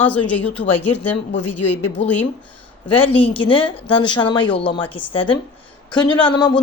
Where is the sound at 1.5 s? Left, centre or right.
Left.